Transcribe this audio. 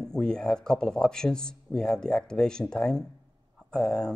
We have a couple of options. We have the activation time.